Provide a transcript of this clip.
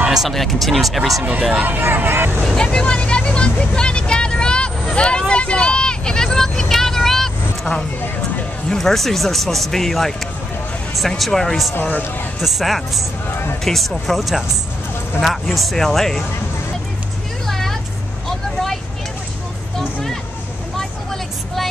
And it's something that continues every single day. Everyone, if everyone could kind of gather up, guys over there, if everyone could gather up. Universities are supposed to be like sanctuaries for dissent and peaceful protests, but not UCLA. There's two labs on the right here which we'll stop at, and Michael will explain.